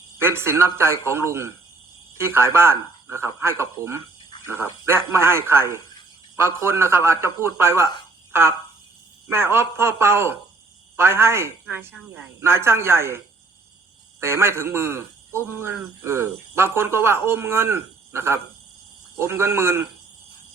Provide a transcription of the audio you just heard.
เป็นสินน้ำใจของลุงที่ขายบ้านนะครับ ให้กับผมนะครับ และไม่ให้ใคร บางคนนะครับ อาจจะพูดไปว่าฝากแม่ออฟพ่อเปาไปให้ นายช่างใหญ่ นายช่างใหญ่ แต่ไม่ถึงมือ อมเงิน เออบางคนก็ว่าอมเงินนะครับ อมเงินหมื่น